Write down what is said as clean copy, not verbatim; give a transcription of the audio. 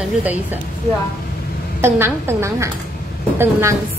日的意思。是啊。长人长人哈，长人。